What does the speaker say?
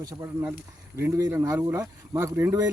2004లో మాకు 2000.